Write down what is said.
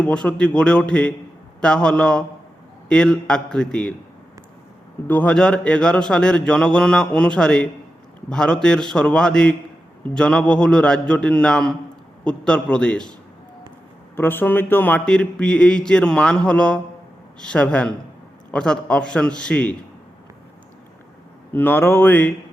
বসতি গড়ে ওঠে তা হল এল আকৃতির। 2011 সালের জনগণনা অনুসারে ভারতের সর্বাধিক জনবহুল রাজ্যটির নাম উত্তরপ্রদেশ। প্রশমিত মাটির পিএইচের মান হল 7, অর্থাৎ অপশান সি। নরওয়ে।